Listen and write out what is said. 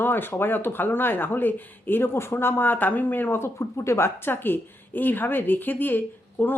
নয়, সবাই অত ভালো নয়। না হলে এইরকম সোনামা তামিমের মতো ফুটফুটে বাচ্চাকে এইভাবে রেখে দিয়ে কোনো।